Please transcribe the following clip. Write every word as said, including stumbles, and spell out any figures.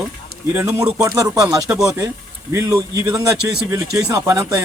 ఈ రెండు మూడు కోట్ల రూపాయలు నష్టపోతే వీళ్ళు ఈ విధంగా చేసి వీళ్ళు చేసిన పని అంతా.